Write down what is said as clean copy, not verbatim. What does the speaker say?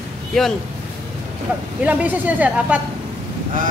Yun. Ilang beses yan, sir? Apat?